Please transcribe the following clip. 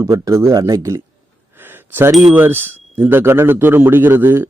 பெற்றது அன்னக்கிளி. சரி வர்ஸ், இந்த கண்டனத்தோடு முடிகிறது.